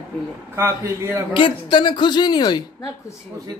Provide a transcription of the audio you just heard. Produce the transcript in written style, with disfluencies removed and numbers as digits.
खा पी लिए। कि तने खुशी नहीं हुई? ना खुशी।